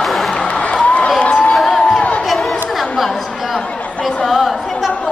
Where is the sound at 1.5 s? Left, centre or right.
Centre.